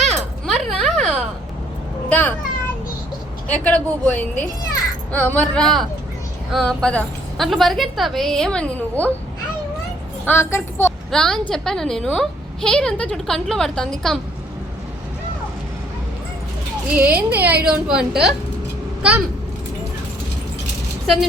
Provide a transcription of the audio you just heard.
మర్రా దా. ఎక్కడ బూబు అయింది? మర్రా. పద. అట్లా పరిగెత్తావే ఏమని నువ్వు? అక్కడికి పో, రా అని చెప్పాను నేను. హెయిర్ అంతా చుట్టూ కంట్లో పడుతుంది. కమ్. ఏంది? I don't want, come. సరే.